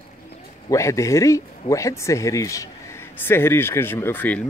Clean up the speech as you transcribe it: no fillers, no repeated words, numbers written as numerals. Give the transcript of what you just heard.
واحد هري واحد سهريج. سهريج كنجمعوا فيه.